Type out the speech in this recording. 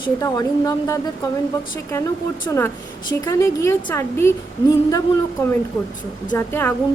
সেটা অরিন্দম দাদের কমেন্ট বক্সে কেন করছো না? সেখানে গিয়ে চারটি নিন্দামূলক কমেন্ট করছো, যাতে আগুন।